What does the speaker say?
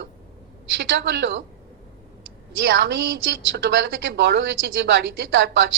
সেটা হলো যে আমি যে ছোটবেলা থেকে বড় হয়েছি যে বাড়িতে, তার পাশে।